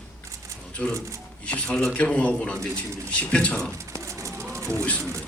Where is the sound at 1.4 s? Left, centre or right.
Left.